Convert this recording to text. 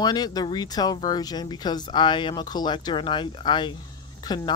Wanted the retail version because I am a collector and I could not.